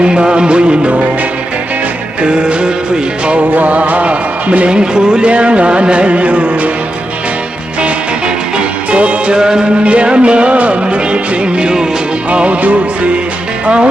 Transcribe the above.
ငါမွေးနော် တွိုႏခွေဖဝါ မနေင်ႏခူလျားငါနုဲင်းယို ကွပ်စွဉ်ႏဒျာႏမမူႏဖေင်ꩻယို အဝ်ႏဒုသေ အဝ်